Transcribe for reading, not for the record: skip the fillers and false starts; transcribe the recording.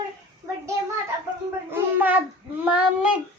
Birthday, माझा पण birthday.